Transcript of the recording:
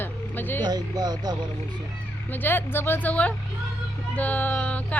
म्हणजे 10-12 वर्ष. म्हणजे जवळजवळ.